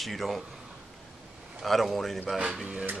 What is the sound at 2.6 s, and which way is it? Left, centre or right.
Speech, right.